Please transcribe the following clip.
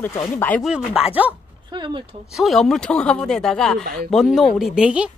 그랬죠. 언니 말구유분 맞아? 소여물통. 소여물통 화분에다가 먼노 우리 4개?